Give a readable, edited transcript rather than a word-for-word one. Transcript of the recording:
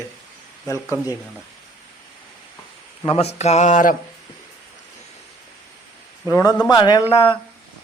Welcome ചെയ്യുന്നതാണ്. നമസ്കാരം Bruno. ഒന്ന് മഴയല്ല.